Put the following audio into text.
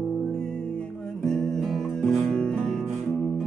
(no speech)